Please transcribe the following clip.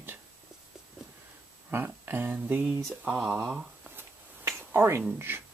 Right, and these are orange.